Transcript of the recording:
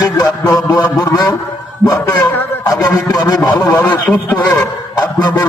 যে আপনারা দোয়া করবেন যাতে আগামীতে আমি ভালোভাবে সুস্থ হয়ে আপনাদের।